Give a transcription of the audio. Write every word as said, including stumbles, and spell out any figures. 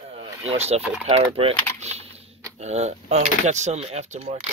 Uh, more stuff for the power brick. Uh, oh, we got some aftermarket.